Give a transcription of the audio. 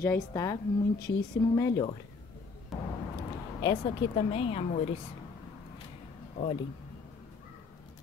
Já está muitíssimo melhor. Essa aqui também, amores, olhem.